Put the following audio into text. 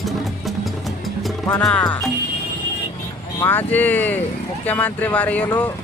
మన మాజీ ముఖ్యమంత్రి వర్యులు.